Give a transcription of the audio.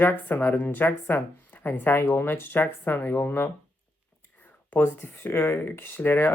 Arınacaksın. Hani sen yolunu açacaksın, yolunu pozitif kişilere.